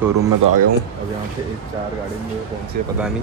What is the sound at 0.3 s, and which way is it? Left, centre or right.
Speech, right.